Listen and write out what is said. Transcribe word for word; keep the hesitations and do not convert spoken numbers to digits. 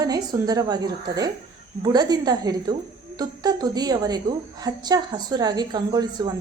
ಸುಂದರವಾಗಿರುತ್ತದೆ. ಬುಡದಿಂದ ಹಿಡಿದು ತುತ್ತ ತುದಿಯವರೆಗೂ ಹಚ್ಚ ಹಸುರಾಗಿ ಕಂಗೊಳಿಸುವಂತ.